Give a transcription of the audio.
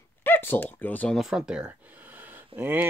Axel goes on the front there.